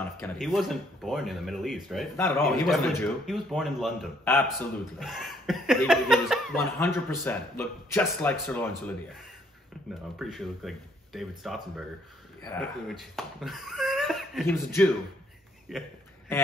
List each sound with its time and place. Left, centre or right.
0.0 s speech: centre
10.1 s speech: centre
12.8 s speech: centre